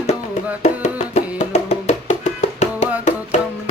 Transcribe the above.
लुगात गेलो. गोवाचो थांबलो.